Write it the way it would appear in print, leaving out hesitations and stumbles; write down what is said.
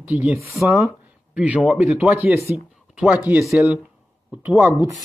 Ki gen san pijon. W ap mete 3 kiyè sik, 3 kiyè sèl, 3 gout.